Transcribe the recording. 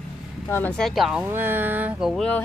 Rồi mình sẽ chọn rượu.